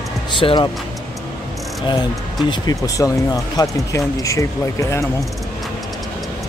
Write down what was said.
Set up, and these people selling cotton candy shaped like an animal.